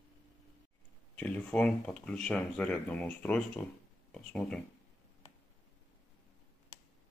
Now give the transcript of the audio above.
Телефон подключаем к зарядному устройству. Посмотрим.